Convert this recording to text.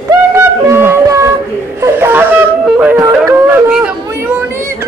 Una vida muy bonita.